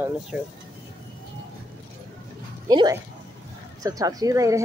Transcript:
It's true. Anyway, so talk to you later.